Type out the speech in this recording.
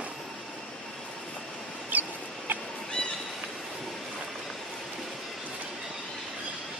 (no speech)